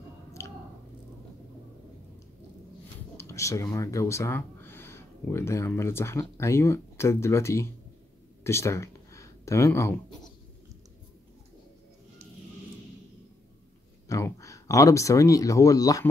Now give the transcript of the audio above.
معلش يا جماعة الجو ساقع وايديا عماله تزحلق. أيوه ابتدت دلوقتي إيه تشتغل. تمام اهو اهو عقرب الثواني اللي هو الأحمر.